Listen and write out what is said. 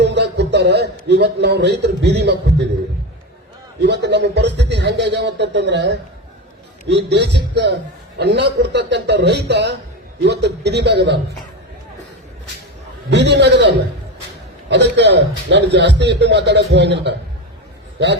ರೂಮ್ದಾಗ ಕೂತಾರ. ಇವತ್ತು ನಾವು ರೈತರು ಬೀದಿ ಮ್ಯಾಗ ಕೂತಿದೀವಿ. ಇವತ್ತು ನಮ್ಮ ಪರಿಸ್ಥಿತಿ ಹೆಂಗಾಗ್ಯಾವತ್ತಂದ್ರ, ಈ ದೇಶಕ್ಕ ಅನ್ನ ಕೊಡ್ತಕ್ಕಂತ ರೈತ ಇವತ್ತು ಬೀದಿ ಮ್ಯಾಗದಾನ, ಬೀದಿ ಮ್ಯಾಗದಾನ. ಅದಕ್ಕ ನಾನು ಜಾಸ್ತಿ ಇಟ್ಟು ಮಾತಾಡಕ್ ಹೋಗಂಗಿಲ್ಲ. ಯಾಕೆ?